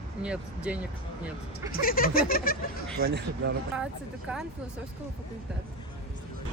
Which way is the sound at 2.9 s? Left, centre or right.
Right.